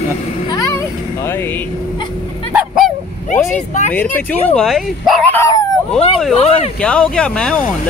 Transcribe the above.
Hi. Hi. ओए मेरे पे क्यों भाई? ओए ओए क्या हो गया? मैं हूँ।